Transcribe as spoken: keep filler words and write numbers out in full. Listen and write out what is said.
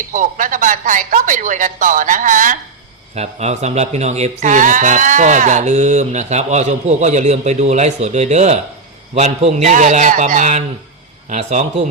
สิบหก รัฐบาลไทยก็ไปรวยกันต่อนะคะ ครับเอาสำหรับพี่น้อง FC นะครับ ก็อย่าลืมนะครับอชมพู่ก็อย่าลืมไปดูไลฟ์สดด้วยเด้อวันพรุ่งนี้เวลาประมาณ อ่าสองทุ่ม.